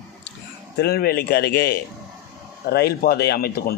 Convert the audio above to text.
திருநெல்வேலிக்கு அருகே ரயில் பாதை அமைத்து கொண்டு.